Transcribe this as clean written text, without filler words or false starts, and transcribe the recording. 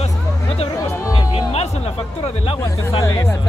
No te preocupes, en marzo en la factura del agua te sale eso.